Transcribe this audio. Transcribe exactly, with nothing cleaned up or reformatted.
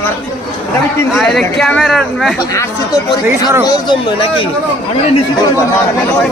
আরে ক্যামেরা আসছি তো পরীক্ষা জন্য নাকি?